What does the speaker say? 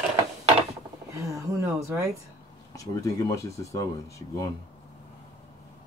Who knows, right? She probably thinking about she sister, boy. She gone.